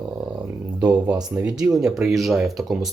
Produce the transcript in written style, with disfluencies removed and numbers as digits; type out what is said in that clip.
до вас на відділення, приїжджає в такому.